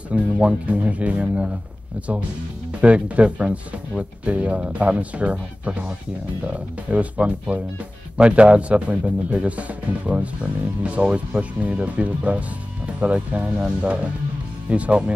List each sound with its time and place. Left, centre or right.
0.1 s speech: right
2.8 s speech: right